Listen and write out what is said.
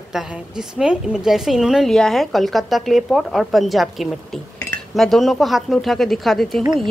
है, जिसमें जैसे इन्होंने लिया है कलकत्ता क्ले पॉट और पंजाब की मिट्टी। मैं दोनों को हाथ में उठा के दिखा देती हूँ।